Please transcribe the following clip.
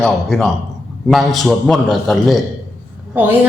เอาพี่น้อง นั่งสวดมนต์แล้วก็เลข บอกง